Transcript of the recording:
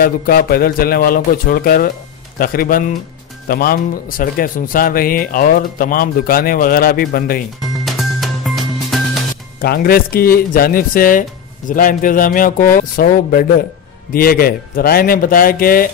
दुक्का पैदल चलने वालों को छोड़कर तकरीबन तमाम सड़कें सुनसान रहीं और तमाम दुकानें वगैरह भी बंद रहीं। कांग्रेस की जानिब से ज़िला इंतज़ामिया को 100 बेड दिए गए। ज़राए ने बताया कि।